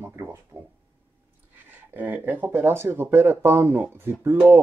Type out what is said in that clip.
Ακριβώς πού. Έχω περάσει εδώ πέρα πάνω διπλό.